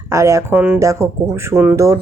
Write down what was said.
আর এখন দেখো খুব সুন্দর।